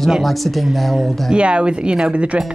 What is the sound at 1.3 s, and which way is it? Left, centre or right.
Speech, right.